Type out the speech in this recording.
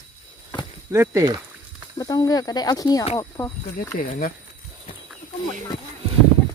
แล้วแต่ ไม่ต้องเลือกก็ได้เอาขี้เหงื่อออกพอ ก็แล้วแต่นะ ก็หมดร้าน